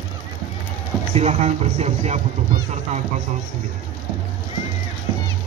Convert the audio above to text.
Silakan bersiap-siap untuk peserta 09.